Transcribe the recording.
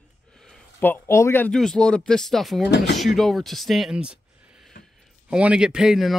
But all we got to do is load up this stuff and we're going to shoot over to Stanton's. I want to get paid and then